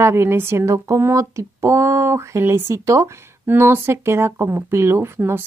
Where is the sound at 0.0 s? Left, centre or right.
Right.